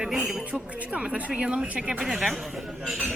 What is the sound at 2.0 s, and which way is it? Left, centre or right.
Speech, centre.